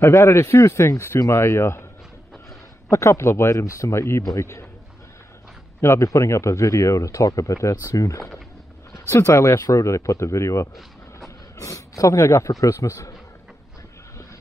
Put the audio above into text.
I've added a few things to my, a couple of items to my e-bike. And I'll be putting up a video to talk about that soon. Since I last rode it, I put the video up. Something I got for Christmas.